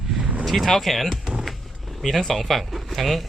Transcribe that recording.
ที่เท้าแขน มีทั้งสองฝั่งทั้ง